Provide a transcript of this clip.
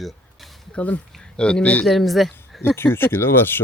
Bakalım Evet, bir nimetlerimize. 2-3 kilo var şu.